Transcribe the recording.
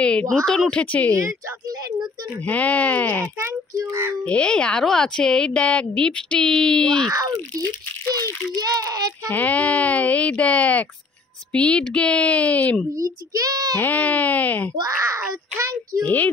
নতুন উঠেছে। চকলেট নতুন। হ্যাঁ। Thank you. এই আরো আছে, এই দেখ ডিপস্টিক। Wow, dipstick, ইয়ে। হ্যাঁ, এই দেখ speed game. Speed game. হ্যাঁ। Wow, thank you. এই।